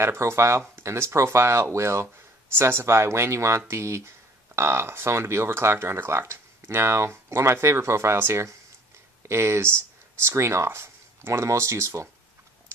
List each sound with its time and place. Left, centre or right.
0.0 s speech: right